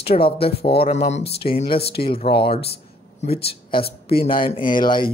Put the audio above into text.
Instead of the 4 mm stainless steel rods which SP9ALI